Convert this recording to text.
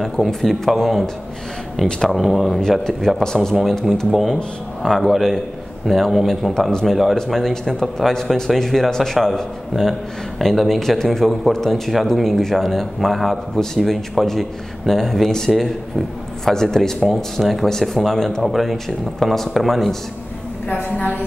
Como o Felipe falou ontem, a gente já passamos momentos muito bons, agora, né, o momento não está nos melhores, mas a gente tem totais condições de virar essa chave, né? Ainda bem que já tem um jogo importante já domingo, já, né? O mais rápido possível a gente pode, né, vencer, fazer 3 pontos, né, que vai ser fundamental para a gente, para nossa permanência. Para finalizar.